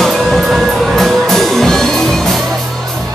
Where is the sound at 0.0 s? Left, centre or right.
Centre.